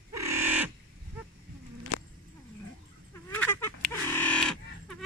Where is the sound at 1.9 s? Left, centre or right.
Left.